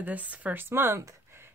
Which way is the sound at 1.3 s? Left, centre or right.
Right.